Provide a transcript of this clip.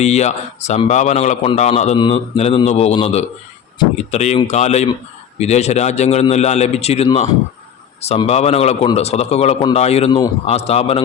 സംഭാവനകളെ കൊണ്ടാണ് അത് നിലനിന്നു പോകുന്നത്. ഇത്രയും കാലം വിദേശ രാജ്യങ്ങളിൽ നിന്നെല്ലാം ലഭിച്ചിരുന്ന സംഭാവനകളെ കൊണ്ട്, സദഖകളെ കൊണ്ടായിരുന്നു ആ സ്ഥാപനം.